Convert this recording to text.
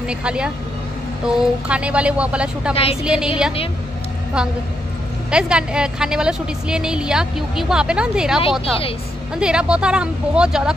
हमने खा लिया। तो खाने वाले वो वाला शूट हमने इसलिए नहीं लिया, भंग गाइस, खाने वाला शूट इसलिए नहीं लिया क्योंकि वहाँ पे ना अंधेरा बहुत था, अंधेरा बहुत था और हम बहुत ज़्यादा।